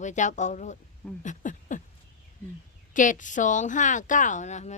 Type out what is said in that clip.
ไปจับเอารถ 7259นะแม่